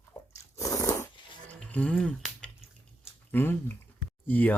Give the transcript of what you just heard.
Yeah.